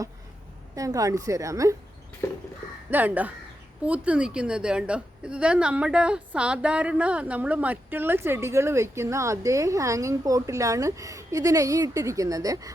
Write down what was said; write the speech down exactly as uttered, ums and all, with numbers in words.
ഞാൻ കാണിച്ചു തരാമേ. ഇതാണ്ടോ പൂത്ത് നിൽക്കുന്നത് കണ്ടോ. ഇത് നമ്മുടെ സാധാരണ നമ്മൾ മറ്റുള്ള ചെടികൾ വെക്കുന്ന അതേ ഹാങ്ങിങ് പോട്ടിലാണ് ഇതിനെ ഈ ഇട്ടിരിക്കുന്നത്.